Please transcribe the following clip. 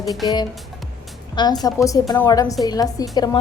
Suppose எப்போனா உடம்பு சரியில்லைனா சீக்கிரமாக.